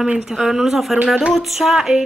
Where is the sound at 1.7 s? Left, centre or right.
Centre.